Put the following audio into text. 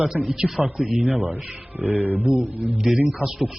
Zaten iki farklı iğne var. Bu derin kas dokusu.